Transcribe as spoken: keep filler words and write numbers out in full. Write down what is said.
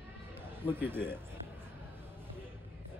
Look at that.